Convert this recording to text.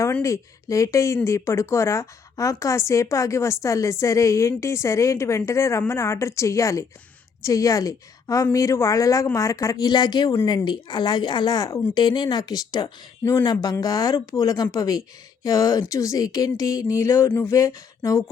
ఏవండి, లేట్ అయింది, పడుకోరా? కాసేపు ఆగి వస్తాలే. సరే ఏంటి? సరే ఏంటి? వెంటనే రమ్మని ఆర్డర్ చెయ్యాలి. చెయ్యాలి. మీరు వాళ్ళలాగా మారక, ఇలాగే ఉండండి. అలాగే అలా ఉంటేనే నాకు ఇష్టం. నువ్వు నా బంగారు పూలగంపవి. చూసి ఇంకేంటి, నీలో నువ్వే నవ్వు.